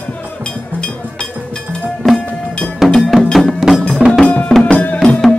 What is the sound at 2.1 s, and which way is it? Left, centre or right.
Music, left.